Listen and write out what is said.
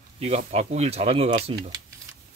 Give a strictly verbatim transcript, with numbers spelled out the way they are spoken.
이거 바꾸길 잘한 것 같습니다.